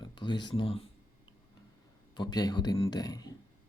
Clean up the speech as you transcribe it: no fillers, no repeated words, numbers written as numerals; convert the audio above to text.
Приблизно по 5 годин в день.